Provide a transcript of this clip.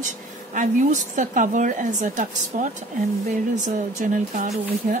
I've used the cover as a tuck spot, and there is a journal card over here.